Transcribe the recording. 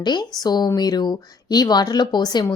So మీరు ఈ వాటర్లో పోసే ముందు.